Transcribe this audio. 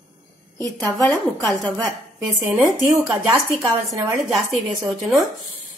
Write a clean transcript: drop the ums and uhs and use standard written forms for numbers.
ఈ తవ్వల ముక్కాలు తవ్వ వేసాను. తీవు జాస్తి కావాల్సిన వాళ్ళు జాస్తి వేసుకోవచ్చును.